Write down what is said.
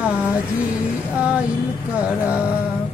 जी आइल करा।